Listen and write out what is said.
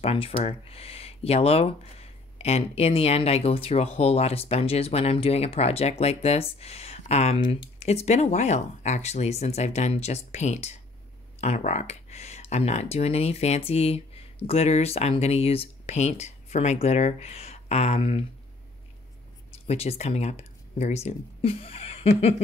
Sponge for yellow. And in the end, I go through a whole lot of sponges when I'm doing a project like this. It's been a while, actually, since I've done just paint on a rock. I'm not doing any fancy glitters. I'm going to use paint for my glitter, which is coming up very soon.